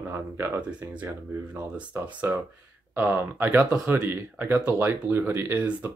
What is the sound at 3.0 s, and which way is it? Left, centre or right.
Speech, right.